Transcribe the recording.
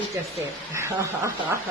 จะเสร็จ